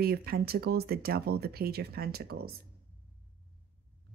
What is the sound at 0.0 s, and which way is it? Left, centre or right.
Speech, right.